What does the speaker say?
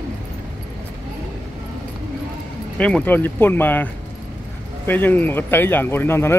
Peb mus rau Nyij Pooj mas peb yeej mus ko taw ib yam nkaus li no ntag na.